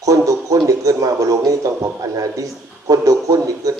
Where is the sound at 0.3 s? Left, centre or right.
Right.